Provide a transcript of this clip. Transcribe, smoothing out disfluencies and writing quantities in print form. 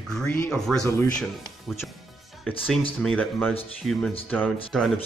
Degree of resolution, which it seems to me that most humans don't.